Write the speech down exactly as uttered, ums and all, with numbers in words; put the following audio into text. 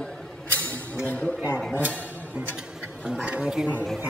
Mình rút ra để bơm. Còn bạn như thế này để sao?